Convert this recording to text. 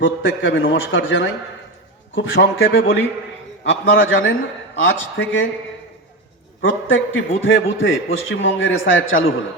প্রত্যেককে আমি নমস্কার জানাই। খুব সংক্ষেপে বলি, আপনারা জানেন আজ থেকে প্রত্যেকটি বুথে বুথে পশ্চিমবঙ্গের এসআইআর চালু হলো।